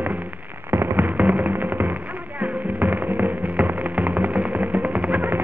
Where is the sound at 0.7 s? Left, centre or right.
Right.